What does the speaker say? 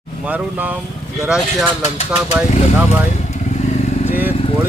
મારું નામ ગરાસિયા લલસાભાઈ ધનાભાઈ, જે કોળી.